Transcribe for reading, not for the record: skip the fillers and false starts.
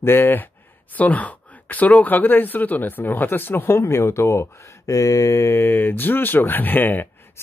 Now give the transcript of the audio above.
で、それを拡大するとですね、私の本名と、住所がね、